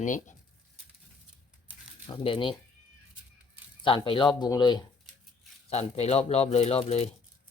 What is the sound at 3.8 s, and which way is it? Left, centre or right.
Speech, left.